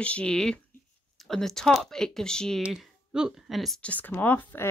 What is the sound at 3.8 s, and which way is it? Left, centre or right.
Speech, left.